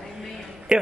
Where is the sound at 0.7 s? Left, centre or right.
Centre.